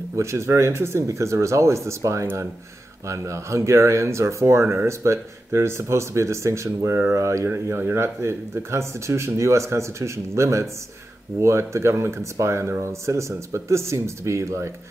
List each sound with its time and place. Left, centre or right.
0.1 s speech: right